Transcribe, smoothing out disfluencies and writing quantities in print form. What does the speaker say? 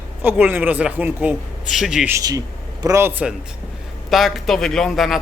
W ogólnym rozrachunku 30%. Tak to wygląda na